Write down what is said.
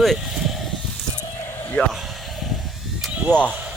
Ya. Wah.